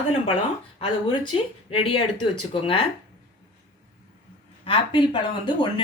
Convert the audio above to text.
மாதுளம்பழம் அதை உரித்து ரெடியாக எடுத்து வச்சுக்கோங்க. ஆப்பிள் பழம் வந்து 1.